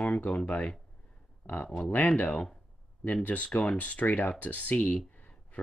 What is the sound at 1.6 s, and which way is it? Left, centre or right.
Speech, left.